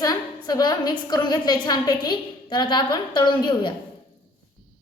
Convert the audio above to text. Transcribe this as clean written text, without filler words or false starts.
सगळं मिक्स करून घेतलंय छानपैकी. तर आता आपण तळून घेऊया.